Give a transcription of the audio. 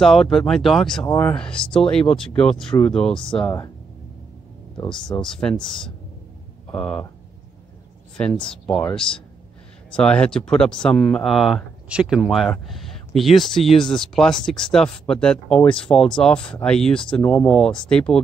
Out, but my dogs are still able to go through those fence bars. So I had to put up some chicken wire. We used to use this plastic stuff, but that always falls off. I used the normal staple.